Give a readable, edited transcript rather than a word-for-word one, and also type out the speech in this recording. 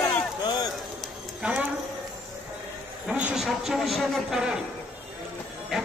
কারণ 1947 সালের পরে।